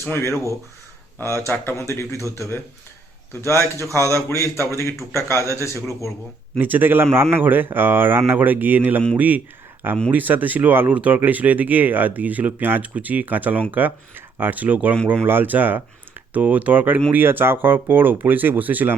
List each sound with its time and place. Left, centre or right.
0.0 s speech: left
6.6 s speech: right